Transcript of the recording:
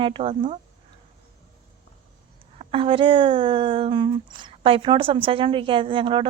വന്നു. അവർ വൈഫിനോട് സംസാരിച്ചുകൊണ്ടിരിക്കുകയായിരുന്നു. ഞങ്ങളോട്.